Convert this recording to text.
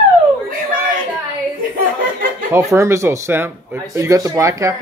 We win, guys. How firm is those, Sam? You got the black cap